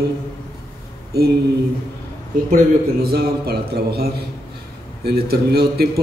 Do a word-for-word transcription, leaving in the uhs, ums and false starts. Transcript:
Un, un previo que nos daban para trabajar en determinado tiempo.